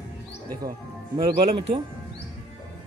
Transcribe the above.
देखो, मेरे बोलो मिट्टू।